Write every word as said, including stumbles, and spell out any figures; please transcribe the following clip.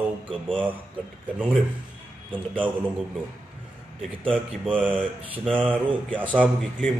Ke ba ke nongrem nang kedau ke long gubno. Te kita ki ba sinaru ki Assam ki claim.